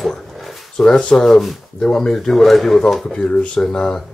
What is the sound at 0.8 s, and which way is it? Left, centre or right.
Speech, centre.